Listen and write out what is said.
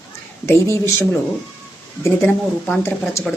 దైవీ విషయములు దినదినము రూపాంతరపరచబడు.